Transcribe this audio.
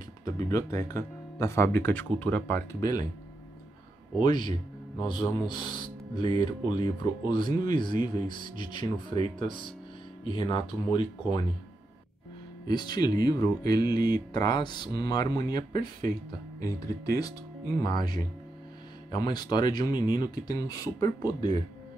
Equipe da Biblioteca da Fábrica de Cultura Parque Belém. Hoje nós vamos ler o livro Os Invisíveis, de Tino Freitas e Renato Moriconi. Este livro ele traz uma harmonia perfeita entre texto e imagem. É uma história de um menino que tem um superpoder.